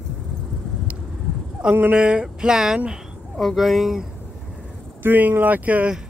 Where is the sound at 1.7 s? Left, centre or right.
Right; by 4.1 s centre.